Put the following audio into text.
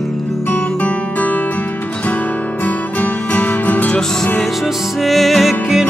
luz. Yo sé que